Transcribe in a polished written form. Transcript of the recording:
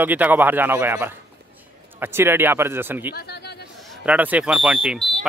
गीता को बाहर जाना होगा यहाँ पर। अच्छी रेड यहाँ पर जशन की। Raider safe 1 point team.